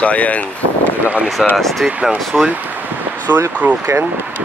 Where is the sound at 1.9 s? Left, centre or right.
Right.